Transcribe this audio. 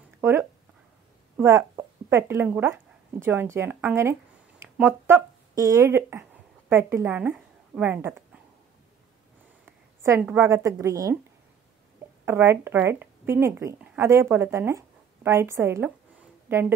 ഒരു പെറ്റലും കൂടെ ജോയിൻ ചെയ്യണം. അങ്ങനെ മൊത്തം 7 പെറ്റലാണ് വേണ്ടത്. സെൻറ്റർ ഭാഗത്ത് green, red, red, പിന്നെ ഗ്രീൻ. അതേപോലെ തന്നെ റൈറ്റ് സൈഡിലും 2.